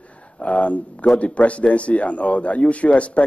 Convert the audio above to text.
got the presidency and all that, you should expect.